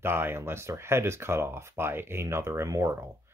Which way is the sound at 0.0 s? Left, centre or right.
Right.